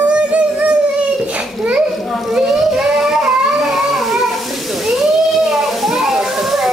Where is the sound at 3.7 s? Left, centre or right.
Centre.